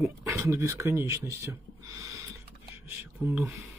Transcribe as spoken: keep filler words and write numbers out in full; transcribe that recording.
До бесконечности. Сейчас, секунду.